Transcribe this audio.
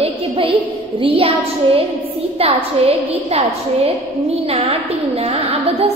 કે ભાઈ રિયા છે, સીતા છે, ગીતા છે, મીના, ટીના, આ બધા.